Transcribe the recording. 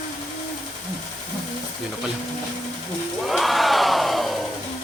Yun na pala.